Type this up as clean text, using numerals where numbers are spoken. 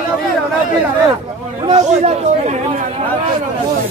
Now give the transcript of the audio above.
Una fila.